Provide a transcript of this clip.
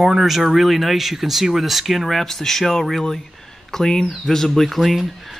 Corners are really nice. You can see where the skin wraps the shell really clean, visibly clean.